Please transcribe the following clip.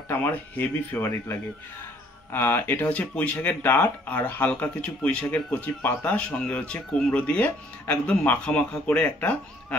আমার heavy favourite লাগে। এটা হচ্ছে পুঁইশাকের ডাঁট আর হালকা কিছু পুঁইশাকের কচি পাতা, সঙ্গে হচ্ছে কুমড়ো দিয়ে একদম মাখা মাখা করে একটা।